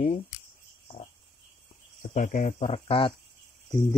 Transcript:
Sebagai perekat dinding.